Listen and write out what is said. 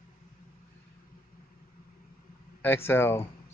XL.